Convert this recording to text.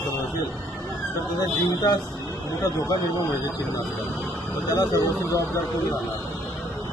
असेल तर त्याचा जीवितास मोठा धोका निर्माण व्हायचे चिन्ह असतात, तर त्याला सर्वस्व जबाबदार कोण राहणार?